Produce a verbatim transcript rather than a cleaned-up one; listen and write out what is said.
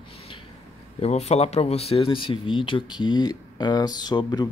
Eu vou falar para vocês nesse vídeo aqui uh, sobre o